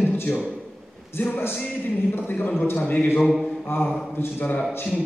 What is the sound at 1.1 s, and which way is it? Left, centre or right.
Speech, left.